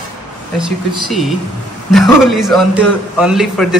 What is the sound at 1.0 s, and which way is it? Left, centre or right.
A man's voice, centre.